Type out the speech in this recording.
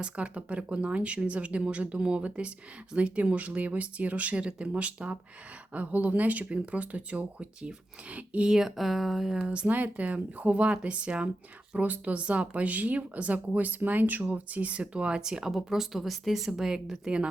Карта переконань, що він завжди може домовитись, знайти можливості, розширити масштаб. Головне, щоб він просто цього хотів. І, знаєте, ховатися просто за пажів, за когось меншого в цій ситуації, або просто вести себе як дитина.